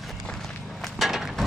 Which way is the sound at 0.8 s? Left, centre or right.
Centre.